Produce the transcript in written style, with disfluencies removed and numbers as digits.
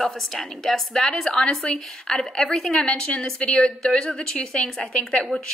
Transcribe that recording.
A standing desk. That is honestly, out of everything I mentioned in this video, those are the two things I think that will